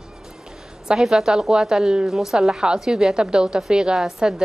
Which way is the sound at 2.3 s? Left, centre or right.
Centre.